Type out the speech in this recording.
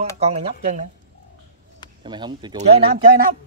Con này nhóc chân nè. Cho mày không chùi chùi. Chơi Nam, chơi Nam.